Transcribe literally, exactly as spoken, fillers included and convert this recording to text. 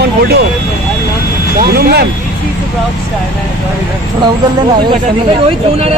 Photo Poonam ma'am. थोड़ा उधर लेना। रोहित फोन आ रहा।